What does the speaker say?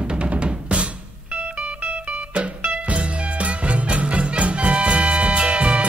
(no speech)